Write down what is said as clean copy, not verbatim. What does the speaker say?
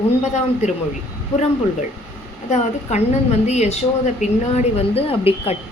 9ஆம் திருமொழி புறம்புல்கள். அதாவது கண்ணன் வந்து யசோதை பின்னாடி வந்து அப்படி.